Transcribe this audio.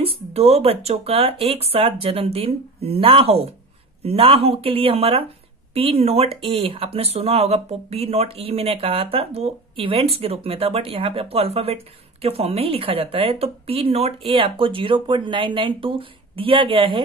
दो बच्चों का एक साथ जन्मदिन ना हो, ना हो के लिए हमारा P not A, आपने सुना होगा P not E मैंने कहा था, वो इवेंट्स के रूप में था, बट यहाँ पे आपको अल्फाबेट के फॉर्म में ही लिखा जाता है। तो P not A आपको 0.992 दिया गया है।